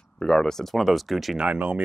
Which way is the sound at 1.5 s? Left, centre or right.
Right.